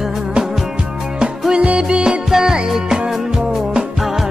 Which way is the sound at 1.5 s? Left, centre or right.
Right.